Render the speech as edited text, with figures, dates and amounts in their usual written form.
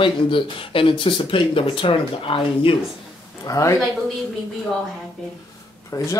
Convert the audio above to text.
Waiting and anticipating the return of the INU. All right? Like, believe me, we all have been. Praise.